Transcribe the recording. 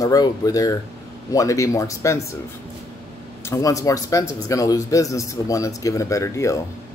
The road where they're wanting to be more expensive. And one's more expensive is going to lose business to the one that's given a better deal.